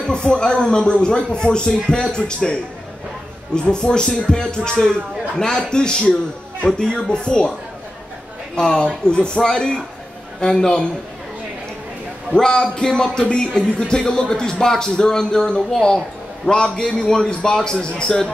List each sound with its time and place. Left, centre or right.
0.1 s a man's voice: centre
8.5 s a man's voice: centre
12.4 s a man's voice: centre